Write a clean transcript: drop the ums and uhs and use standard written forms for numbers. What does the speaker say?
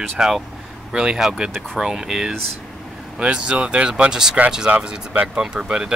Here's how good the chrome is. Well, there's a bunch of scratches, obviously it's the back bumper, but it